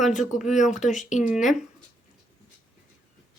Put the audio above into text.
Końcu kupił ją ktoś inny.